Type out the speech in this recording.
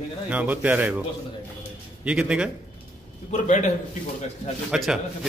हाँ, बहुत प्यारा है वो। बहुत सुंदर है। ये कितने का है? ये पूरा बेड है 54 का, इसके साथ जो अच्छा।